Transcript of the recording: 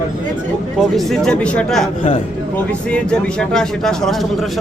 প্রভিসির যে বিষয়টা, প্রভিসির যে বিষয়টা সেটা স্বরাষ্ট্র মন্ত্রণালয়ের।